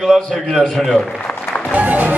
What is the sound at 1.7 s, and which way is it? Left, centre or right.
Speech, right.